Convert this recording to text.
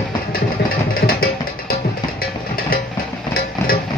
(no speech)